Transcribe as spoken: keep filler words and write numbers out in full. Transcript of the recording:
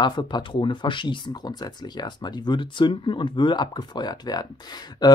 Patrone verschießen grundsätzlich erstmal. Die würde zünden und würde abgefeuert werden.